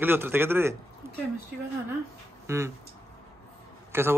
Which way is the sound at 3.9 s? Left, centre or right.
Centre.